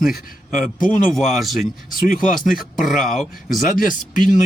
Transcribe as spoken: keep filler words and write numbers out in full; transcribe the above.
е, повноважень, своїх власних прав задля спільної.